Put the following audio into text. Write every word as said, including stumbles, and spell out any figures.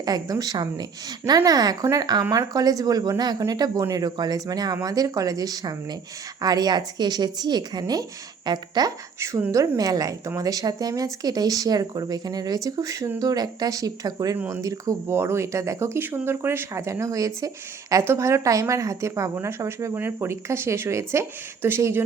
একদম সামনে। না না, এখন আর আমার কলেজ বলবো না, এখন এটা বোনেরও কলেজ, মানে আমাদের কলেজের সামনে। আর এই আজকে এসেছি এখানে একটা সুন্দর মেলায়, তোমাদের সাথে আমি আজকে এটাই শেয়ার করবো। এখানে রয়েছে খুব সুন্দর একটা শিব ঠাকুরের মন্দির, খুব বড়। এটা দেখো কি সুন্দর করে সাজানো হয়েছে। এত ভালো টাইম আর হাতে পাবো না, সবে সবে বোনের পরীক্ষা শেষ হয়েছে, তো সেই জন্য।